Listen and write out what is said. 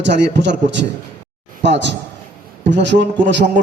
চালিয়ে প্রচার করছে। 5, প্রশাসন কোনো সংগঠন।